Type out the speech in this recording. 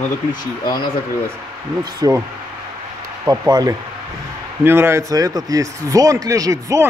Надо ключи, а она закрылась. Ну все, попали. Мне нравится этот есть. Зонт лежит, зонт.